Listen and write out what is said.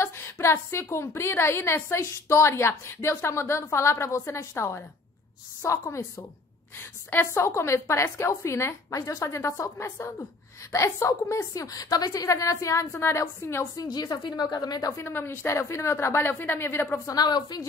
Para se cumprir aí nessa história. Deus está mandando falar para você nesta hora. Só começou. É só o começo. Parece que é o fim, né? Mas Deus está dizendo, tá só começando. É só o comecinho. Talvez você esteja dizendo assim, ah, missionário, é o fim disso, é o fim do meu casamento, é o fim do meu ministério, é o fim do meu trabalho, é o fim da minha vida profissional, é o fim